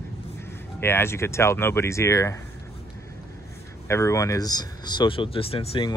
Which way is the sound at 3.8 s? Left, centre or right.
Centre.